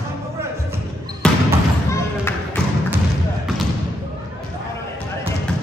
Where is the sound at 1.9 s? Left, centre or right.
Centre.